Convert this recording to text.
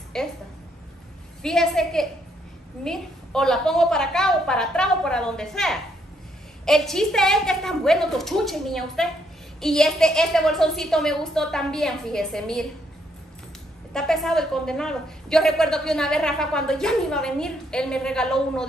Esta. Fíjese que, mire, o la pongo para acá o para atrás o para donde sea. El chiste es que están buenos los chunches, niña, usted. Y este bolsoncito me gustó también, fíjese, mire. Está pesado el condenado. Yo recuerdo que una vez Rafa, cuando ya me iba a venir, él me regaló uno.